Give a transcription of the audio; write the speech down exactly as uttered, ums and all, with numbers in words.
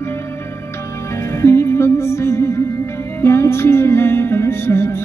一封信要寄来多少？